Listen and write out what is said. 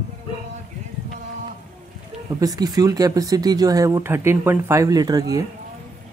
अब इसकी fuel capacity जो है वो 13.5 लीटर की है।